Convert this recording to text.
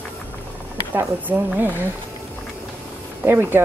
If that would zoom in. There we go.